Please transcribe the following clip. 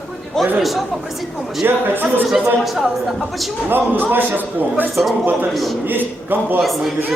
Он пришел попросить помощи. Я хочу Подскажите, сказать, пожалуйста, а почему он нам нужна должен сейчас помощь просить второму помощи? Батальону. Есть комбат мой лежит.